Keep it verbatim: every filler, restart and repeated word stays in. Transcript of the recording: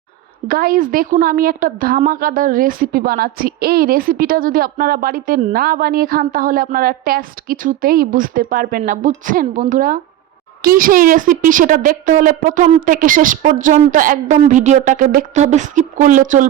Guys দেখুন, আমি একটা ধামাকাদার রেসিপি বানাচ্ছি। এই রেসিপিটা যদি আপনারা বাড়িতে না বানিয়ে খান তাহলে আপনারা টেস্ট কিছুতেই বুঝতে পারবেন না, বুঝছেন বন্ধুরা? কি সেই রেসিপি সেটা দেখতে হলে প্রথম থেকে শেষ পর্যন্ত একদম ভিডিওটাকে দেখতে হবে, স্কিপ করলে চলবে।